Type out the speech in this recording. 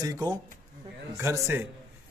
को घर से।